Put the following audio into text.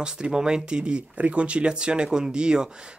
Nostri momenti di riconciliazione con Dio,